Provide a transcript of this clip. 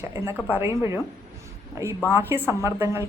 എന്നൊക്കെ പറയുമ്പോഴും ഈ ബാഹ്യ സമ്മർദ്ദങ്ങൾ.